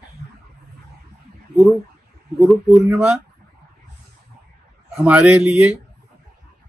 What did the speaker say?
Guru Purnima हमारे लिए।